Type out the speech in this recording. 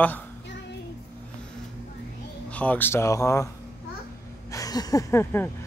Hog style, huh?